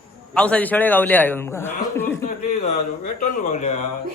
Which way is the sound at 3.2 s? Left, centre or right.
Left.